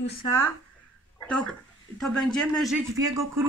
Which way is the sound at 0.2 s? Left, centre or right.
Centre.